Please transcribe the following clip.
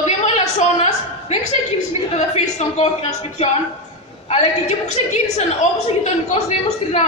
Δήμο Ελασσόνας δεν ξεκίνησαν οι κατεδαφίσεις των κόκκινων σπιτιών, αλλά και εκεί που ξεκίνησαν, όπως ο γειτονικός Δήμος.